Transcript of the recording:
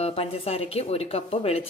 പഞ്ചസാരയ്ക്ക് 1 cup വെളിച്ചെണ്ണ.